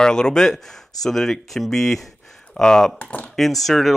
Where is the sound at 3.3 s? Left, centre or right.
Centre.